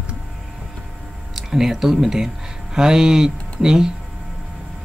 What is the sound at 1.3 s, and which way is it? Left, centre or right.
Speech, centre.